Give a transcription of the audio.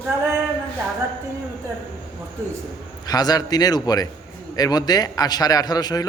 টোটালে নাকি 1003-এর ভিতর ভর্তি হয়েছে। 1003-এর উপরে, এর মধ্যে আর 1850 হইল।